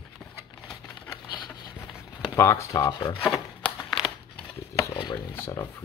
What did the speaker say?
Box topper. Get this all ready and set up for